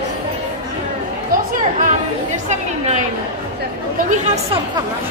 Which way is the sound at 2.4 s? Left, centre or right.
Right.